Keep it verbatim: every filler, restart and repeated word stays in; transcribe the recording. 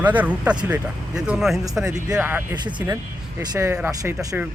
ওনাদের রুটটা ছিল এটা, যেহেতু ওনারা হিন্দুস্তান এদিক দিয়ে এসেছিলেন, এসে রাজশাহী টাশাহী।